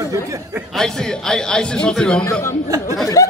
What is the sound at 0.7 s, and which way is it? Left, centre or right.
A man's voice, centre.